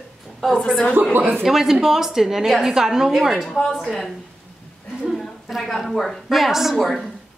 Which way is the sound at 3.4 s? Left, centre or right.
Centre.